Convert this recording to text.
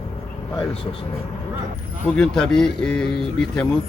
Hayırlısı olsun diyorum. Bugün tabii 1 Temmuz.